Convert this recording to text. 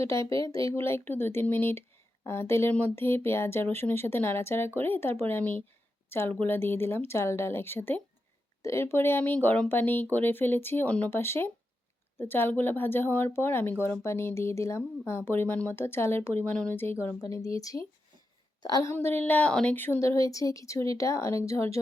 টাইপের। তো এগুলো একটু 2-3 মিনিট তেলের মধ্যে পেঁয়াজ আর রসুনের সাথে নাড়াচাড়া করে তারপরে আমি চালগুলা দিয়ে দিলাম, চাল ডাল একসাথে। তো এরপরে আমি গরম পানি করে ফেলেছি অন্য পাশে। তো চালগুলো ভাজা হওয়ার পর আমি গরম পানি দিয়ে দিলাম পরিমাণ মতো, চালের পরিমাণ অনুযায়ী গরম পানি দিয়েছি। তো আলহামদুলিল্লাহ অনেক সুন্দর হয়েছে খিচুড়িটা, অনেক ঝরঝরে।